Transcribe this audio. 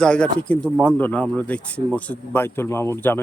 জায়গাটি কিন্তু মন্দ না। আমরা দেখছি মসজিদ বাইতুল মামুর জামে।